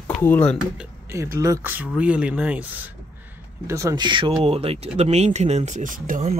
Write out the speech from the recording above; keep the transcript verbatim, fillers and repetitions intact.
Coolant, it looks really nice. It doesn't show, like the maintenance is done.